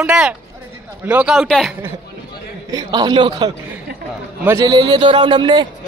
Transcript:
है, नॉकआउट है, अब नॉकआउट। मजे ले लिए 2 राउंड हमने।